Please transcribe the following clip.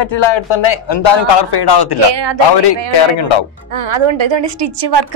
Material ആയിട്ട് തന്നെ എന്തായാലും കളർ ഫെയ്ഡ് ആവത്തില്ല. ആ ഒരു കെയറിംഗ് ഉണ്ടാവും. അതുകൊണ്ട് ഇതുകൊണ്ട് സ്റ്റിച്ച് വർക്ക്.